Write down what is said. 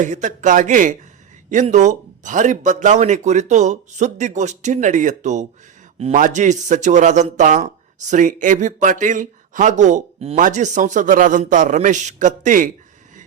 ಹಿತಕ್ಕಾಗಿ ಇಂದು ಭಾರಿ ಬದಲಾವಣೆ ಕುರಿತು ಸುದ್ದಿಗೋಷ್ಠಿ ನಡೆಯಿತು. ಮಾಜಿ ಸಚಿವರಾದಂಥ ಶ್ರೀ ಎ.ಬಿ. ಪಾಟೀಲ್ ಹಾಗೂ ಮಾಜಿ ಸಂಸದರಾದಂಥ ರಮೇಶ್ ಕತ್ತಿ.